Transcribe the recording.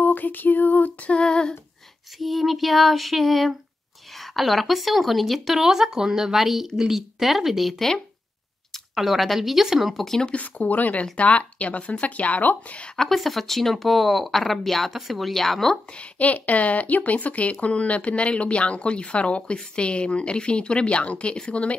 Oh, che cute! Sì, mi piace. Allora, questo è un coniglietto rosa con vari glitter, vedete? Allora, dal video sembra un pochino più scuro, in realtà è abbastanza chiaro. Ha questa faccina un po' arrabbiata, se vogliamo, e io penso che con un pennarello bianco gli farò queste rifiniture bianche e secondo me.